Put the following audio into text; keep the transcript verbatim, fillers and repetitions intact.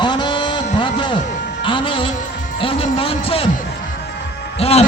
অনেক ভদ্র। আমি এই যে মঞ্চের।